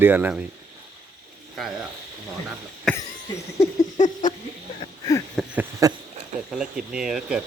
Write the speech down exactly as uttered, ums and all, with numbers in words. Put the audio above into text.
เดือนแล้วพี่ ใกล้แล้วหมอนัดแล้ว เกิดภารกิจนี่แล้วเกิด